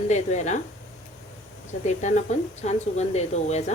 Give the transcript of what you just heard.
येतो याला, अशा देठांना पण छान सुगंध येतो ओव्याचा.